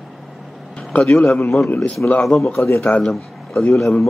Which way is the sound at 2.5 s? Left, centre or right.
Left.